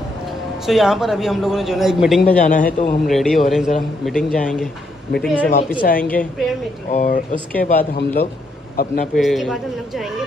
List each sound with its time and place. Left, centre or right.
0.7 s a man's voice: centre
2.4 s a man's voice: left
3.1 s a man's voice: centre
5.8 s a man's voice: left
9.1 s a man's voice: centre